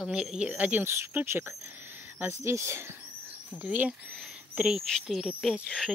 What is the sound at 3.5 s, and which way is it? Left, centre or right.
Speech, right.